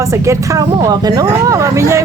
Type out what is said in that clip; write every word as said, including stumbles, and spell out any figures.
สะเก็ดข่าวมาออกกันเนาะว่าไม่ใหญ่